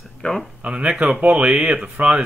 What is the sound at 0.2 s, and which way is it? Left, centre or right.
Speech, left.